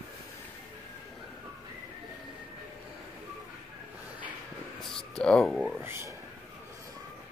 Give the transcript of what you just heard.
Star Wars.